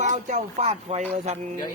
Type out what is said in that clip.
าวเจ้าฟาดไฟว่าสัน